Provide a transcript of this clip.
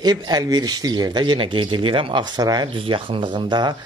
Ev əlverişli yerdə, yenə qeyd eləyirəm, Ağsarayın düz yaxınlığında.